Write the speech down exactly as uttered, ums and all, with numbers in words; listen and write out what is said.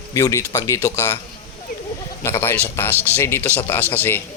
View dito pag dito ka nakatayo sa taas. Kasi dito sa taas kasi.